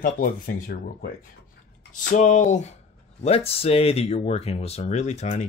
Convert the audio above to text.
A couple other things here real quick. So let's say that you're working with some really tiny,